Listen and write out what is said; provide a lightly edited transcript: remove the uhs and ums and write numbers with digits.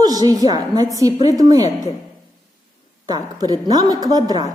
Схожий я на ці предмети? Так, перед нами квадрат.